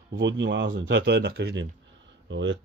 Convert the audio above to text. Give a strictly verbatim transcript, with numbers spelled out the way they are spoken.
Vodní lázeň, to je, to je na každém. Jo, je.